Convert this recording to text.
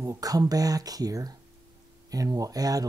We'll come back here and we'll add a